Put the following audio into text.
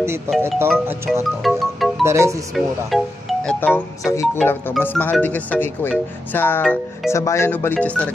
Dito, ito at saka to. Yan. The rest is mura. Ito, sa Kiko lang to. Mas mahal din kasi sa Kiko eh. Sa Bayan Novaliches talaga.